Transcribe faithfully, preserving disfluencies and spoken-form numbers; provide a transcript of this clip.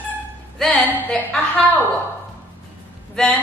Then the ahaw. Then